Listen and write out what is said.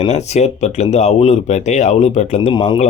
சேத்பட்டிலேருந்து Avalurpettai, அவலூர்பேட்டைலேருந்து Mangalam.